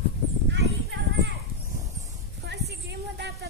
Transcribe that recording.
Aí, galera, consegui mudar pra